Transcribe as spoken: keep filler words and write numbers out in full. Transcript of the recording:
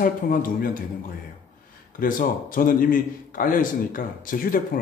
화살표만 누르면 되는 거예요. 그래서 저는 이미 깔려 있으니까 제 휴대폰을.